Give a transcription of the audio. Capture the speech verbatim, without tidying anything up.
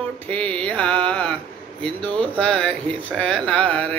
ಉಠಿಯ ಇಂದು ಸಹಿಸಲಾರೆ.